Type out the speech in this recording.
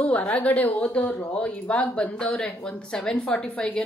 ಹೊರಗಡೆ ಹೋದವರು ಇವಾಗ ಬಂದವ್ರೆ, ಒಂದು 7:45ಗೆ.